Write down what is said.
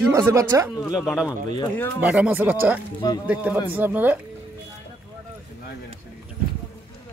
কি মাছের বাচ্চা? এগুলো বাটা মাছ ভাইয়া। বাটা মাছের বাচ্চা দেখতে পাচ্ছেন আপনারা।